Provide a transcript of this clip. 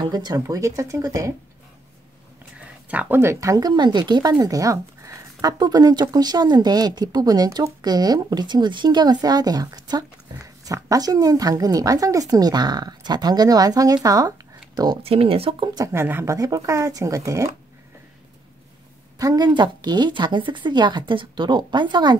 당근처럼 보이겠죠, 친구들? 자, 오늘 당근 만들기 해봤는데요. 앞부분은 조금 쉬웠는데 뒷부분은 조금 우리 친구들 신경을 써야 돼요. 그쵸? 자, 맛있는 당근이 완성됐습니다. 자, 당근을 완성해서 또 재밌는 소꿉장난을 한번 해볼까요, 친구들? 당근 접기 작은 쓱쓰기와 같은 속도로 완성한